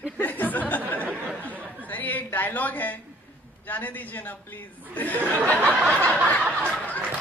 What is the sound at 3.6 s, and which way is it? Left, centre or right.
A man's voice, left.